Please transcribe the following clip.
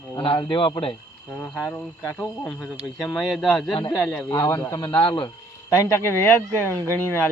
અને હાલ દેવા પડે. સારું કાઠું કોમ હતું, પૈસા મેં 10,000 રૂપિયા આલ્યા. આવાને તમે ના લો. 3 ટકે વ્યાજ ગણીને.